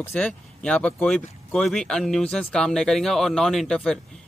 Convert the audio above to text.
से यहाँ पर कोई भी न्यूसेंस काम नहीं करेंगे और नॉन इंटरफेयर।